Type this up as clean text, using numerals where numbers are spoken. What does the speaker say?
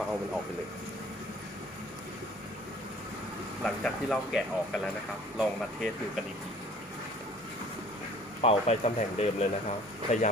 เอามันออกไปเลย หลังจากที่เราแกะออกกันแล้วนะครับ ลองมา test ดูกันอีกที เป่าไปตำแหน่งเดิมเลยนะครับพยายาม